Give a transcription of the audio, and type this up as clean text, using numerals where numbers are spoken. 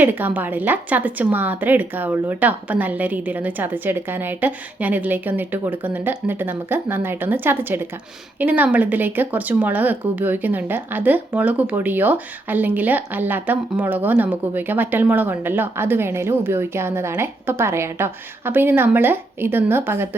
എടുക്കാൻ പാടില്ല, ചതച്ച് മാത്രമേ എടുക്കാവുള്ളൂ കേട്ടോ. അപ്പം നല്ല രീതിയിലൊന്ന് ചതച്ചെടുക്കാനായിട്ട് ഞാൻ ഇതിലേക്കൊന്ന് ഇട്ട് കൊടുക്കുന്നുണ്ട്. എന്നിട്ട് നമുക്ക് നന്നായിട്ടൊന്ന് ചതച്ചെടുക്കാം. ഇനി നമ്മളിതിലേക്ക് കുറച്ച് മുളകൊക്കെ ഉപയോഗിക്കുന്നുണ്ട്. അത് മുളക് പൊടിയോ അല്ലെങ്കിൽ അല്ലാത്ത മുളകോ നമുക്ക് ഉപയോഗിക്കാം. വറ്റൽ മുളകുണ്ടല്ലോ, അത് വേണേലും ഉപയോഗിക്കാവുന്നതാണ്. അപ്പോൾ പറയാം കേട്ടോ. അപ്പോൾ ഇനി നമ്മൾ ഇതൊന്ന് പകർത്ത്.